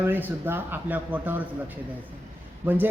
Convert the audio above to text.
त्यावेळीसुद्धा आपल्या पोटावरच लक्ष द्यायचं. म्हणजे.